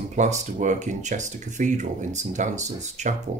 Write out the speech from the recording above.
Plasterwork in Chester Cathedral in St Anselm's Chapel.